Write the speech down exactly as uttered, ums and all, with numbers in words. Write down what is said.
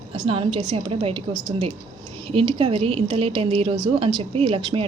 స్నానం చేసి అప్పుడే బయటికి వస్తుంది. ఏంటి కావేరి, ఇంత లేట్ అయింది ఈరోజు అని చెప్పి లక్ష్మి.